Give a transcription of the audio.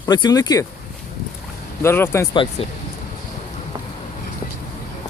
Працівники Державтоінспекції.